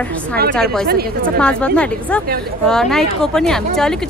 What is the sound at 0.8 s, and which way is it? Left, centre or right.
Speech, right.